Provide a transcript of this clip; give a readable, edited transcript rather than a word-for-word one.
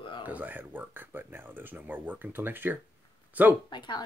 Because I had work, but now there's no more work until next year. So. My calendar.